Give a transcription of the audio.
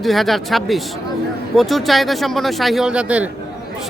2026। প্রচুর চাহিদা সম্পন্ন শাহিওয়াল জাতের।